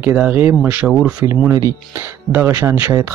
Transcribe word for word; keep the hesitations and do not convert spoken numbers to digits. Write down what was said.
کې د هغې مشهور فلمونه دي. دغه شان شاهد.